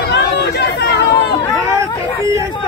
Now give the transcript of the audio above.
बाबू जैसा हो।